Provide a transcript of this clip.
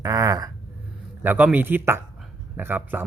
แล้วก็มีที่ตักนะครับสา